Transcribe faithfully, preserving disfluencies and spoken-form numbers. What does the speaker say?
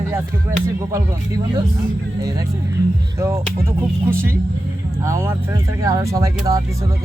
আজকে কই আসছে গোপালগঞ্জ, কি বন্ধু এই দেখছেন তো, ও তো খুব খুশি। আমার ফ্রেন্ড সার্কেল আরো সবাইকে দাওয়াত দিছিল।